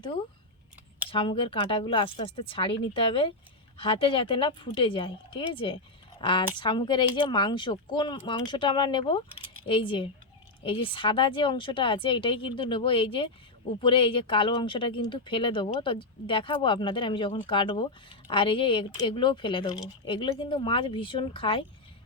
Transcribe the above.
কিন্তু শামুকের কাঁটাগুলো আস্তে আস্তে ছাড়িয়ে নিতে হবে, হাতে যাতে না ফুটে যায়, ঠিক আছে। আর শামুকের এই যে মাংস, কোন মাংসটা আমরা নেব, এই যে সাদা যে অংশটা আছে এটাই কিন্তু নেব। এই যে উপরে এই যে কালো অংশটা কিন্তু ফেলে দেবো, তো দেখাবো আপনাদের আমি যখন কাটবো। আর এই যে এগুলোও ফেলে দেবো, এগুলো কিন্তু মাছ ভীষণ খায়।